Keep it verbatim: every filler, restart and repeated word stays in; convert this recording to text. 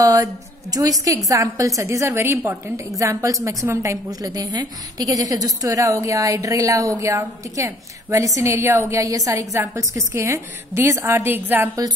जो इसके एग्जाम्पल्स है, these are very important examples, maximum time पूछ लेते हैं, ठीक है। जैसे जुस्टोरा हो गया, हाइड्रेला हो गया, ठीक है, वेलिसिनेरिया हो गया, ये सारे एग्जाम्पल्स किसके हैं? These are the examples.